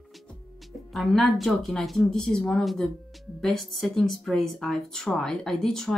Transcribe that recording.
I'm not joking, I think this is one of the best setting sprays I've tried. I did try